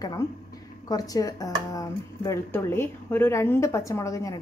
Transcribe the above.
കുറച്ച് വെളുത്തുള്ളി, ഒരു 2 പച്ചമുളക് ഞാൻ.